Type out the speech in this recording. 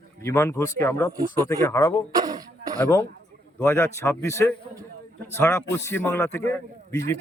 বিমান ঘোষকে আমরা পুরশুড়া থেকে হারাবো এবং 2026-এ সারা পশ্চিমবাংলা থেকে বিজেপি।